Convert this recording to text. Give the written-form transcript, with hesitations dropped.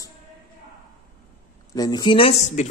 لأن في ناس.